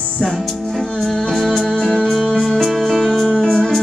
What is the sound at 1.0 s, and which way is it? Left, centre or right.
Music, centre.